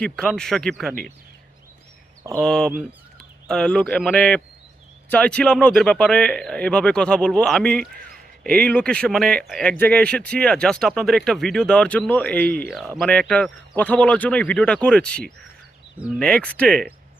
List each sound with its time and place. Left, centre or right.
0.0 s speech: centre
2.4 s speech: centre
7.8 s a sound: right
8.5 s speech: centre